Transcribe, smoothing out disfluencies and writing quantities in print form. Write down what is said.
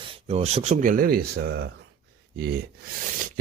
요 석송 갤러리에서 이.